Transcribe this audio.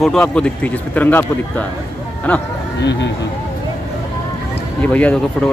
Photo आपको दिखती है, जिसपे तिरंगा आपको दिखता है, है ना। ये भैया देखो फोटो।